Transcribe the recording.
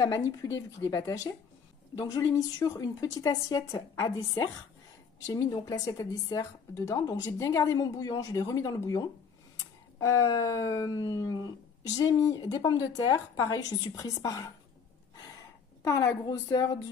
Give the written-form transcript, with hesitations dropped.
À manipuler vu qu'il n'est pas taché. Donc je l'ai mis sur une petite assiette à dessert. J'ai mis donc l'assiette à dessert dedans. Donc j'ai bien gardé mon bouillon, je l'ai remis dans le bouillon. J'ai mis des pommes de terre. Pareil, je suis prise par la grosseur.